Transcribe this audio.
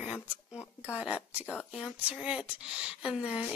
Got up to go answer it, and then.